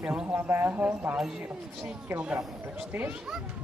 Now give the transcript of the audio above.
Bělohlavého váží od 3 kg do 4.